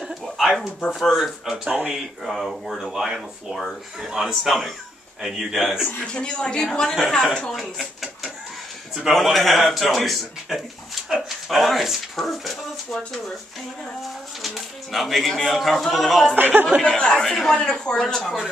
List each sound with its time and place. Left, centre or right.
0.0 s a sound: centre
0.9 s speech: centre
5.9 s a man's voice: centre
7.5 s a sound: centre
9.1 s speech: centre
14.4 s speech: centre
16.3 s speech: right
16.8 s a man's voice: centre